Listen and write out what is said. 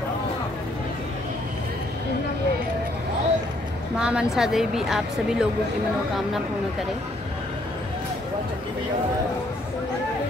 माँ मनसा देवी आप सभी लोगों की मनोकामना पूर्ण करे।